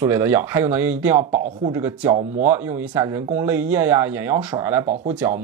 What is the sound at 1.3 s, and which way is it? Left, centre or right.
Speech, right.